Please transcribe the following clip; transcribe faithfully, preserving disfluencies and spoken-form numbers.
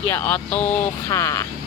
กียร์ออโต้ค่ะ